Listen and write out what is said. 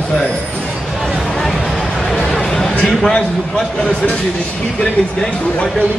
Say. Team Rises with much better synergy. They keep getting these ganks, but White Bear.